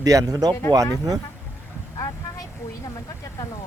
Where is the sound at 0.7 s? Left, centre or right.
Right.